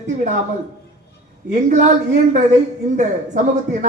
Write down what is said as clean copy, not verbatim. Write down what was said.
விடாமல் எங்களால் இயன்றதை இந்த சமூகத்தை.